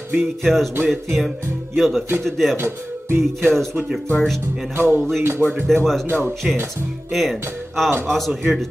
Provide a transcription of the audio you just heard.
Because with him, you'll defeat the devil. Because with your first and holy word, the devil has no chance. And I'm also here to